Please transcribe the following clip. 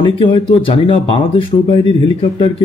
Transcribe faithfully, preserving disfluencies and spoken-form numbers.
অনেকে হয়তো জানি না বাংলাদেশ নৌবাহিনীর হেলিকপ্টারকে।